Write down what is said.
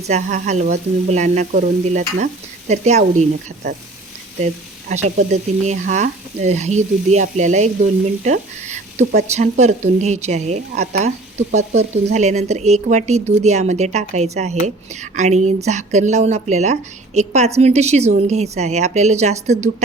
हा हलवा तुम्ही मुलांना करून दिलात ना तर ते आवडीनं खातात. तर अशा पद्धतीने ही दुधी आपल्याला 1-2 मिनटं तुपात छान परतून घ्यायची आहे. आता तुपात परतून झाल्यानंतर 1 वाटी दूध यामध्ये टाकायचं आहे आणि झाकण लावून आपल्याला एक 5 मिनटं शिजवून घ्यायचं आहे. आपल्याला जास्त दूध.